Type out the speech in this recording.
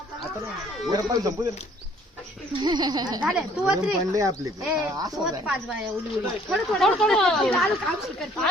झाले तू वत रे. पडले आपले. ए, तू वत पाच बाया उली उली. थोडं थोडं थोडं. तिला आलू काम करते.